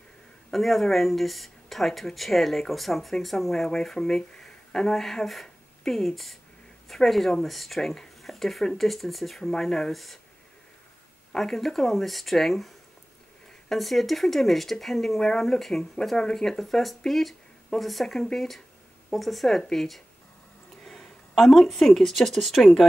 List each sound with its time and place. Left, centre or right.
0.5 s speech: centre
11.3 s speech: centre